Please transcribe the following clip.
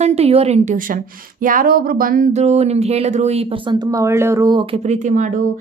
To your intuition. ಯಾರೋ ಒಬ್ರು ಬಂದರು, ನಿಮ್ಗೆ ಹೇಳಿದ್ರು ಈ ಪರ್ಸನ್ ತುಂಬ ಒಳ್ಳೆಯವರು, ಓಕೆ ಪ್ರೀತಿ ಮಾಡು.